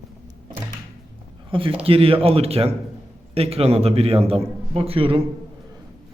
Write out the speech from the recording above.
Hafif geriye alırken ekrana da bir yandan bakıyorum.